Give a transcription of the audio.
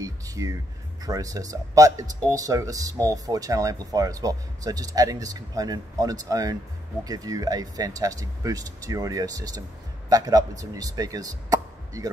EQ processor. But it's also a small 4-channel amplifier as well. So just adding this component on its own will give you a fantastic boost to your audio system. Back it up with some new speakers, you got a